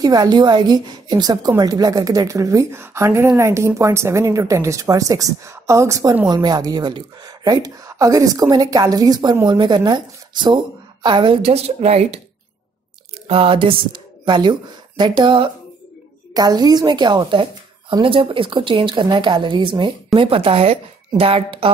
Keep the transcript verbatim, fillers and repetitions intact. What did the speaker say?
की वैल्यू आएगी इन सबको मल्टीप्लाई करके that will be hundred and nineteen point seven into ten raised power six ergs per mole में आ गई ये वैल्यू, राइट। अगर इसको मैंने कैलोरीज पर मोल में करना है, so I will just write this value that calories में क्या होता है, हमने जब इसको चेंज करना है कैलोरीज में, हमें पता है दैट.